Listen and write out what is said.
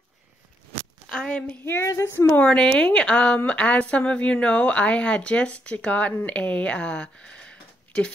I am here this morning. As some of you know, I had just gotten a